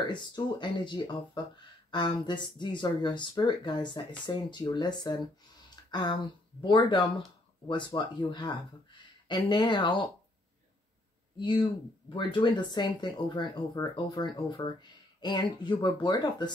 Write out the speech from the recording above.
Is two energy of this. These are your spirit guides that is saying to you, listen, boredom was what you have. And now you were doing the same thing over and over, over and over, and you were bored of the